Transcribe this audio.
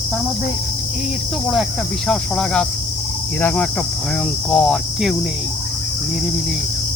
তার মধ্যে এই এত বড় একটা বিশাল সরা গাছ, এরকম একটা ভয়ঙ্কর, কেউ নেই, নিরিবিলি।